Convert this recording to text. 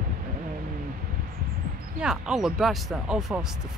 Ja, alle beste alvast.